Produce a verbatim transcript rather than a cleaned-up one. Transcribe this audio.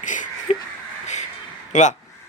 വാ.